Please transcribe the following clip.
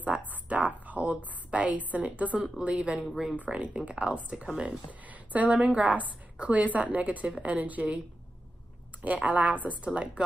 That stuff holds space and it doesn't leave any room for anything else to come in. So lemongrass clears that negative energy. It allows us to let go.